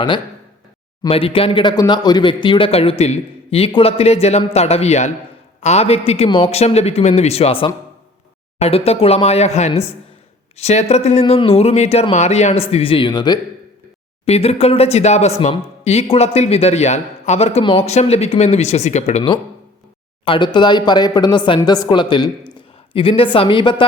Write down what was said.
മരിക്കാൻ കിടക്കുന്ന ഒരു വ്യക്തിയുടെ കഴുത്തിൽ ഈ കുളത്തിലെ ജലം തടവിയാൽ ആ വ്യക്തിക്ക് മോക്ഷം ലഭിക്കുമെന്ന് വിശ്വാസം. അടുത്ത കുളമായ ഹൻസ് ക്ഷേത്രത്തിൽ നിന്നും 100 മീറ്റർ മാറിയാണ് സ്ഥിതി ചെയ്യുന്നത്. പിതൃക്കളുടെ ചിതാഭസ്മം ഈ കുളത്തിൽ വിതറിയാൽ അവർക്ക് മോക്ഷം ലഭിക്കുമെന്ന് വിശ്വസിക്കപ്പെടുന്നു. അടുത്തതായി പറയപ്പെടുന്ന സൻദസ് കുളത്തിൽ ഇതിന്റെ സമീപത്തായി.